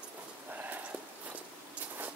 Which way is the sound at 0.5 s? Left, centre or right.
Right.